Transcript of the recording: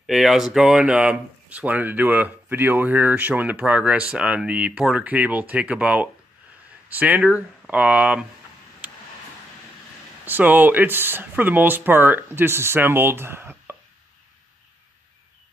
Hey, how's it going? Just wanted to do a video here showing the progress on the Porter Cable Takeabout sander. So it's, for the most part, disassembled.